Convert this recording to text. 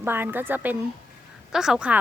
บานก็จะเป็น ก็ขาวๆ